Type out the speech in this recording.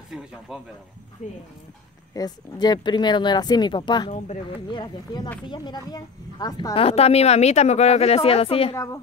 Sí. Ya primero no era así mi papá. No, hombre, pues mira, que aquí una silla, mira bien. Hasta mi mamita me acuerdo que le hacía la silla. Mira vos.